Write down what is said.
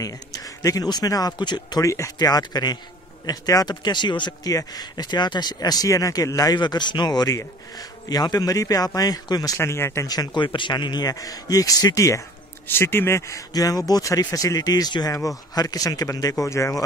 नहीं है, लेकिन उसमें ना आप कुछ थोड़ी एहतियात करें। एहतियात अब कैसी हो सकती है? एहतियात ऐसी है ना कि लाइव अगर स्नो हो रही है, यहाँ पे मरी पे आप आएँ, कोई मसला नहीं है, टेंशन कोई परेशानी नहीं है। ये एक सिटी है, सिटी में जो है वो बहुत सारी फैसिलिटीज़ जो है वो हर किस्म के बंदे को जो है वो।